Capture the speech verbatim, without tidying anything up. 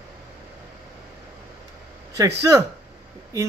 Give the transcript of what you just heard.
Check ça! Il